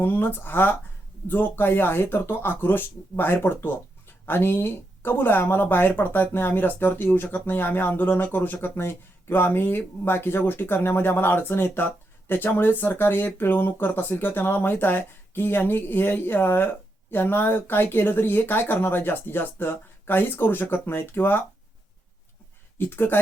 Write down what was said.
म्हणूनच हा जो काही आहे तर तो आक्रोश बाहेर पडतो. आणि कबूल आहे, आम्हाला बाहेर पडता येत नाही, आम्ही रस्त्यावरती येऊ शकत नाही, आम्ही आंदोलनं करू शकत नाही किंवा आम्ही बाकीच्या गोष्टी करण्यामध्ये आम्हाला अडचण येतात. त्याच्यामुळे सरकार हे पिळवणूक करत असेल किंवा त्यांना माहीत आहे की यांनी हे यांना काय केलं तरी हे काय करणार आहे, जास्तीत जास्त काहीच करू शकत नाहीत किंवा इतकं काय.